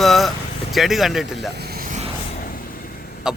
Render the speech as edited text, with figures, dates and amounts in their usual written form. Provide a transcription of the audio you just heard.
ചെടി കണ്ടിട്ടില്ല.